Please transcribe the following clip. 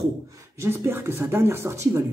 J'espère que sa dernière sortie va lui